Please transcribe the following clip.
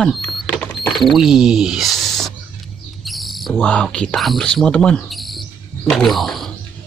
Wis. Wow, kita ambil semua teman. Wow.